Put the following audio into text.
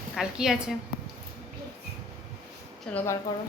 কাল কি আছে? চলো বার করো।